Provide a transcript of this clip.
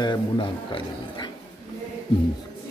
문학관입니다.